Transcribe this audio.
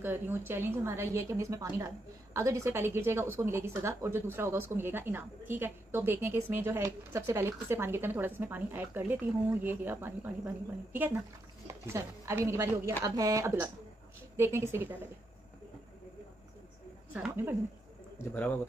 कर रही हूँ। चैलेंज हमारा ये है कि हमने इसमें पानी डालना, अगर जिससे पहले गिर जाएगा उसको मिलेगी सज़ा और जो दूसरा होगा उसको मिलेगा इनाम। ठीक है, तो अब देखते हैं कि इसमें जो है सबसे पहले किससे पानी गिरता है। मैं थोड़ा सा इसमें पानी ऐड कर लेती हूँ। ये गया पानी पानी पानी पानी, ठीक है इतना। चलो अब ये मेरी बारी हो गया। अब है अब्दुल्ला का, देखते हैं किससे गिरता है पहले। सारा में भर दूँ। जब भरा हुआ।